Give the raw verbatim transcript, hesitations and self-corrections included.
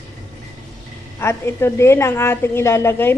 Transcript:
At ito din ang ating ilalagay.